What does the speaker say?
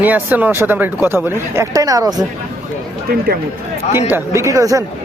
নিয়ে আসছেন, ওনার সাথে আমরা একটু কথা বলি। একটাই না আরো আছে? তিনটা মোট। তিনটা বিক্রি করেছেন?